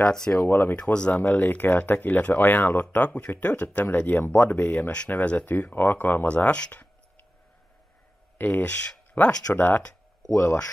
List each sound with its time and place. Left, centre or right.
0.0 s speech: centre
0.5 s speech: left
0.9 s speech: centre
8.4 s speech: left